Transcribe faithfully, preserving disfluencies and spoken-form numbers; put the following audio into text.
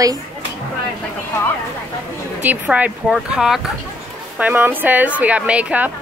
Fried like a hock. Deep fried pork hock. My mom says we got makeup.